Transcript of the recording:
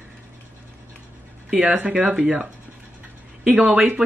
Y ahora se ha quedado pillado. Y como veis, pues